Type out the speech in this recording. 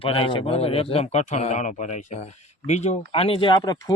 ભરાય છે, બરોબર? ભરેલો છે. એકદમ કઠણ દાણો ભરાય છે. બીજું, આની જે આપણે